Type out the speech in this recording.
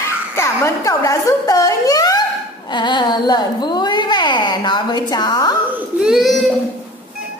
Cảm ơn cậu đã giúp tớ nhé. Lợn vui vẻ nói với chó.